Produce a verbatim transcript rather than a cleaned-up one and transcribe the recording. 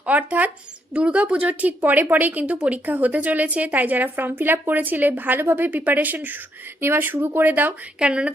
অর্থাৎ দুর্গাপুজোর ঠিক পরে পরেই কিন্তু পরীক্ষা হতে চলেছে। তাই যারা form fill up করেছিলে, ভালোভাবে প্রিপারেশন নেওয়া শুরু করে দাও, কেননা।